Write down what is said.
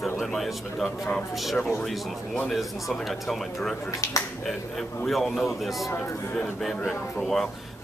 RentMyInstrument.com for several reasons. One is, and something I tell my directors, and we all know this if we've been in band directing for a while,